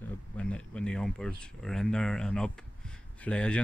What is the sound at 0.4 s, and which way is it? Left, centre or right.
Speech, centre.